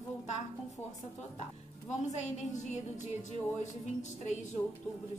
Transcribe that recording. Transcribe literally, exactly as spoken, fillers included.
Voltar com força total. Vamos à energia do dia de hoje, vinte e três de outubro.